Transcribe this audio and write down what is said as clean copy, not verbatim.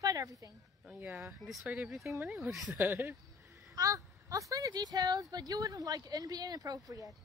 Despite everything. Yeah, despite everything মানে what is that? I'll explain the details, but you wouldn't like it and be inappropriate.